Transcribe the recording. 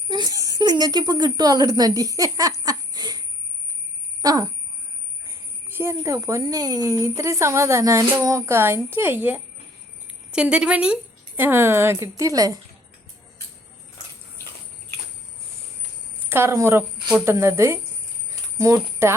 നിങ്ങൾക്കിപ്പം കിട്ടും ആളെടുന്നടി. ആ എന്താ പൊന്നെ, ഇത്രയും സമാധാനം എന്റെ മോക്ക. എനിക്ക് വയ്യ. ചെന്തരിമണി ആ കിട്ടിയില്ലേ? കറുമുറ പൊട്ടുന്നത്, മുട്ട.